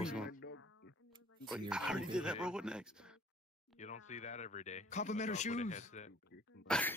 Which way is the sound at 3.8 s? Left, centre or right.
Left.